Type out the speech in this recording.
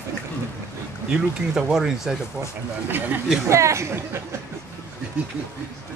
You looking the water inside the pot.